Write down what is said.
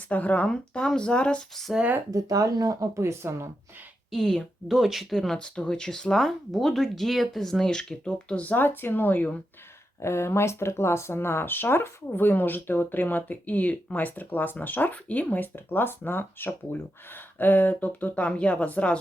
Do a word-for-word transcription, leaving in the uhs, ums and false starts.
Інстаграм, там зараз все детально описано. І до чотирнадцятого числа будуть діяти знижки, тобто за ціною майстер-класу на шарф ви можете отримати і майстер-клас на шарф, і майстер-клас на шапулю. Тобто там я вас зразу